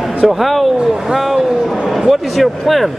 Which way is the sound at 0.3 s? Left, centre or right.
Centre.